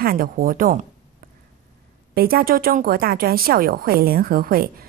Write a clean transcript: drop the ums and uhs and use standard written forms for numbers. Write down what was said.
盼的活动。北加州中国大专校友会联合会。